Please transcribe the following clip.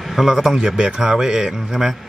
แล้วเราก็ต้องเหยียบเบรกคาไว้เองใช่ไหม